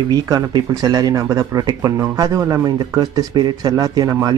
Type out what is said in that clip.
வீக்கான பீப்புள்ஸ் எல்லாரையும் நம்ம தான் ப்ரொடெக்ட் பண்ணணும். அதுவும் இல்லாமல் இந்த கர்ஸ்ட் ஸ்பிரிட்ஸ் எல்லாத்தையும் நம்ம